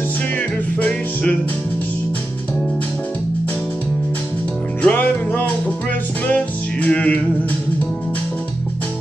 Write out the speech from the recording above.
See their faces. I'm driving home for Christmas, yeah.